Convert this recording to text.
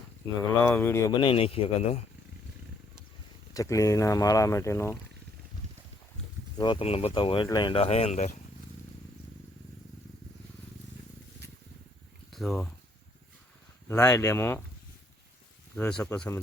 લાવો, વિડીયો બનાવી નાખીએ એકાદો ચકલીના માળા માટેનો. જો તમને બતાવો, એટલા ઈંડા હે અંદર. જો લાય ડેમો જોઈ શકો છો.